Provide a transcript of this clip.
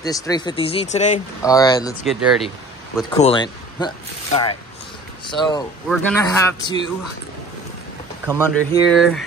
This 350Z today. All right, let's get dirty with coolant. All right, so we're gonna have to come under here.